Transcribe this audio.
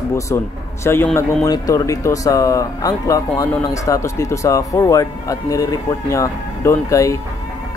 Buson. Siya yung nagmo-monitor dito sa angkla kung ano ng status dito sa forward at nire-report niya doon kay